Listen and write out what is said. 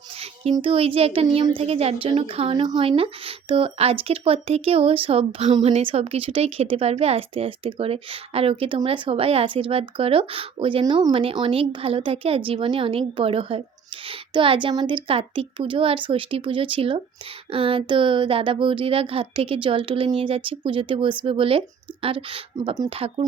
কিন্তু ওই যে একটা নিয়ম থাকে যার জন্য খাওয়ানো হয় না। তো আজকের পর থেকে ও সব মানে সব কিছুটাই খেতে পারবে আস্তে আস্তে করে। আর ওকে তোমরা সবাই আশীর্বাদ করো, ও যেন মানে অনেক ভালো থাকে আর জীবনে অনেক বড় হয়। তো আজ আমাদের কার্তিক পুজো আর ষষ্ঠী পুজো ছিল। তো দাদা বৌদিরা ঘাট থেকে জল তুলে নিয়ে যাচ্ছে পুজোতে বসবে বলে। আর ঠাকুর।